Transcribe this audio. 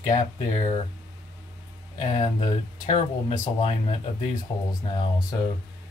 Gap there, and the terrible misalignment of these holes now. So